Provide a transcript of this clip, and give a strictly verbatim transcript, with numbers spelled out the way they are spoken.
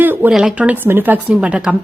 ஒரு electronics manufacturing பண்ற.